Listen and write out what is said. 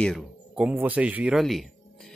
Como vocês viram ali.